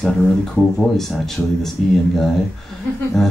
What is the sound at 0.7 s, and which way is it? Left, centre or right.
Speech, centre.